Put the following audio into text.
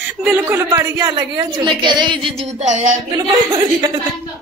बिल्कुल बढ़िया लगे हैं। मैं कह रही कि जूता है यार। बिल्कुल बढ़िया।